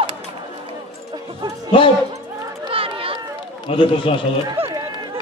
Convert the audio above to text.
Stop! No to proszę na środek.